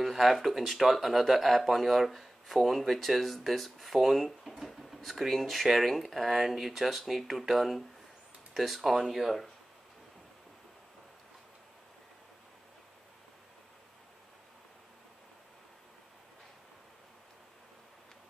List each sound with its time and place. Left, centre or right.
0.0 s speech: centre